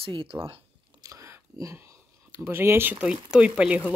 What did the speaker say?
Світло. Боже, я ще той поліглот.